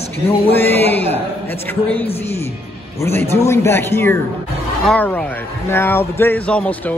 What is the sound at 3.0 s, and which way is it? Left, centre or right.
A man's voice, centre.